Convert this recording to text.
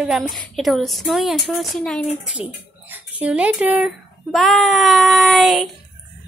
এটা হলো snowy 983। See you later, bye.